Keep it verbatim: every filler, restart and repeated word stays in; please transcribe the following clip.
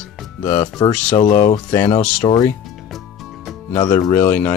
The first solo Thanos story. Another really nice.